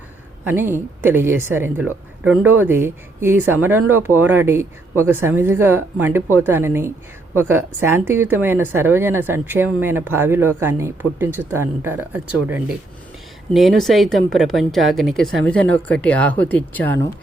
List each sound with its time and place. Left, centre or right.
0.4 s a woman's voice: centre